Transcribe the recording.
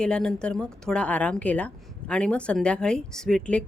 गेल्यानंतर मग थोडा आराम केला आणि मग संध्याकाळी स्वीट लेक.